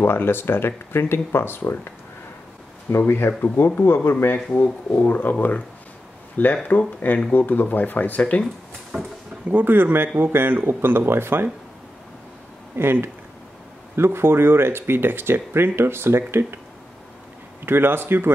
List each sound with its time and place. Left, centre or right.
0.0 s speech: left
3.1 s speech: left
4.5 s speech: left
8.9 s speech: right
9.5 s speech: right
12.7 s speech: right
17.6 s speech: right